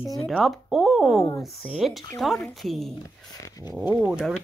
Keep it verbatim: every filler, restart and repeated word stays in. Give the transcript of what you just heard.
Z O, said Dorothy. Oh, Dorothy.